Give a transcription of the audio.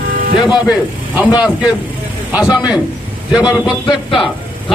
যেভাবে আমরা আজকে আসামে যেভাবে প্রত্যেকটা।